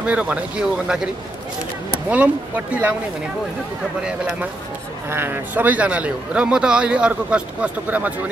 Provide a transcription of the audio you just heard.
मेरो भनाइ के हो भन्दाखेरि मलम पट्टी लाउने भनेको होइन, दुःख परेको बेलामा सबैजनाले हो। र म त अहिले अर्को कस्तो कुरामा छु भने।